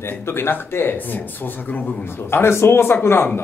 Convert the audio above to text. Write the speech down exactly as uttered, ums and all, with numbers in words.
ね、特になくて、創作の部分なんだ。あれ創作なんだ。